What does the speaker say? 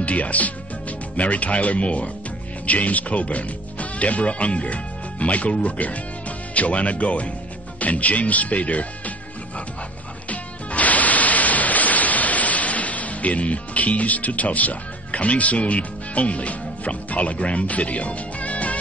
Diaz, Mary Tyler Moore, James Coburn, Deborah Unger, Michael Rooker, Joanna Going, and James Spader. What about my money? In Keys to Tulsa, coming soon, only from Polygram Video.